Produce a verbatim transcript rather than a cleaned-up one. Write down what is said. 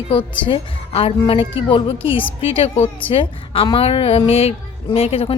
করছে। আর মানে কি বলবো, কি স্পিডে করছে। আমার মেয়ে মেয়েকে যখন।